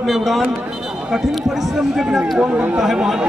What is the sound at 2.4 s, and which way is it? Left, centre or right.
Speech, right.